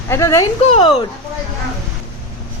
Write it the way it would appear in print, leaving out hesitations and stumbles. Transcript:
এটা রেইনকোট।